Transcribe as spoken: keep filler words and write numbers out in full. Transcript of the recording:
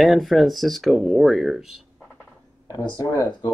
San Francisco Warriors. I'm assuming that's gold.